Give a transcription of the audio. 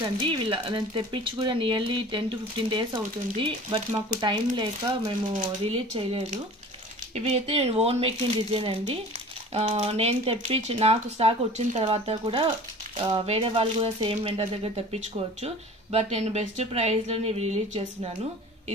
అండి. వీళ్ళ నేను తెప్పించి కూడా nearly 10 to 15 days అవుతుంది. బట్ మాకు టైం లేక మేము రిలీజ్ చేయలేదు. ఇవి అయితే నేను own making design అండి. నేను తెప్పించి నాకు స్టాక్ వచ్చిన తర్వాత కూడా వేరే వాళ్ళు కూడా సేమ్ వెండర్ దగ్గర తెప్పించుకోవచ్చు. బట్ నేను బెస్ట్ ప్రైస్లో ఇవి రిలీజ్ చేస్తున్నాను.